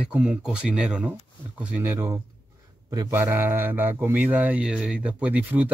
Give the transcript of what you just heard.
Es como un cocinero, ¿no? El cocinero prepara la comida y después disfruta.